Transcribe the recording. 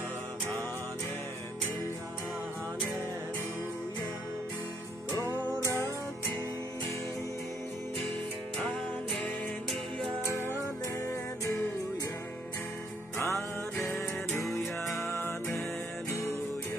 Haleluya, haleluya, ko Raki. Haleluya, haleluya, haleluya, haleluya.